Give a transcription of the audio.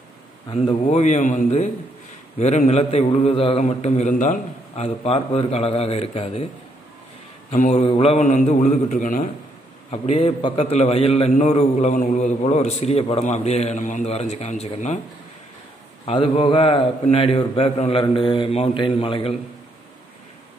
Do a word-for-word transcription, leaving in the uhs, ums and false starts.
அந்த ஓவியம் வந்து வெறும் நிலத்தை உழுவதாக மட்டும் இருந்தால் அது பார்ப்பதற்கு அழகாக இருக்காது. நம்ம ஒரு உழவன் வந்து உழுதுகிட்டு இருக்கணும், அப்படியே பக்கத்தில் வயலில் இன்னொரு உழவன் உழுவது போல் ஒரு சிறிய படமாக அப்படியே நம்ம வந்து வரைஞ்சி காமிச்சிக்கணும். அது போக பின்னாடி ஒரு பேக்ரவுண்டில் ரெண்டு மவுண்டெயின் மலைகள்.